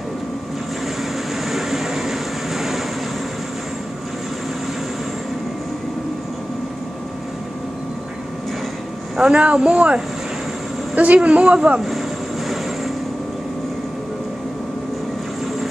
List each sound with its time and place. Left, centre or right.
1.3 s vehicle: centre
9.1 s speech: centre